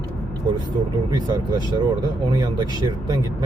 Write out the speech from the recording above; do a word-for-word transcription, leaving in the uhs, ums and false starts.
Polis durdurduysa arkadaşlar orada onun yanındaki şeritten gitmek.